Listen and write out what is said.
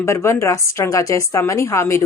Number 1 రాష్ట్రంగా చేస్తామని హామీలు.